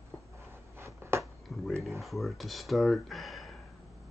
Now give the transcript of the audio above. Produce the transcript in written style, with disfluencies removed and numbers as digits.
Waiting for it to start.